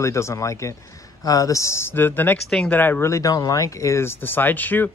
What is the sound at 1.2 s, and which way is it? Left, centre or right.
Speech, left.